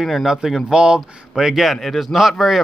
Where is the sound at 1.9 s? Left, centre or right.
Centre.